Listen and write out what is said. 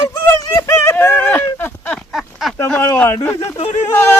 તમારો આડું જતો રહ્યો.